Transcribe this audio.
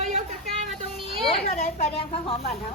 ยกตะกร้ามาตรงนี้ โอ้ยอะไรปลาแดงข้าวหอมบ้านเฮา